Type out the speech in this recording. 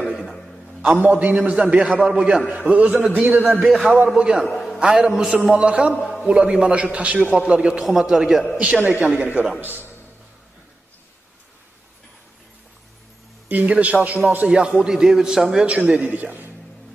Ekanligini, ammo dinimizdan bexabar bo'lgan va o'zini dinidan bexabar bo'lgan ayrim musulmonlar ham ularning mana shu tashviqotlarga, tuhmatlarga ishonayotganligini ko'ramiz. Ingliz sharqshunosi Yahudi David Samuel shunday deydi ekan.